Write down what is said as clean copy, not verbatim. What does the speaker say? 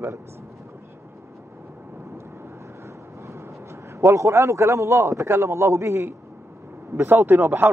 بالك. والقرآن كلام الله، تكلم الله به بصوت وبحرف.